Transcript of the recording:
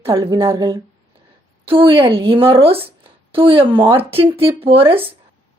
தழுவினார்கள். தூய லீமரோஸ், தூய மார்டின் தி போரஸ்.